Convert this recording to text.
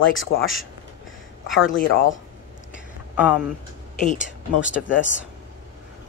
Like squash, hardly at all. Ate most of this.